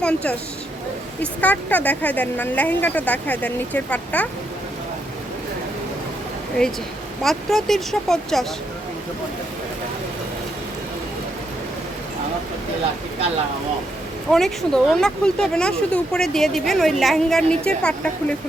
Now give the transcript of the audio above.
50। স্কার্টটা দেখায় দেন, মানে লেহেঙ্গাটা দেখায় দেন, নিচের পাটটা। এই যে মাত্র 350। অনেক সুন্দর। ওড়না খুলতে হবে না, শুধু উপরে দিয়ে দিবেন। ওই লেহেঙ্গার নিচের পাটটা খুলে খুলে।